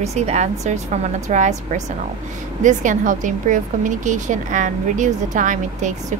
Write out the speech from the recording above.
Receive answers from unauthorized personnel. This can help to improve communication and reduce the time it takes to